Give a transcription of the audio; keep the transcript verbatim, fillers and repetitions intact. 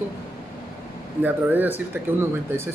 Me atrevería a decirte que un noventa y seis.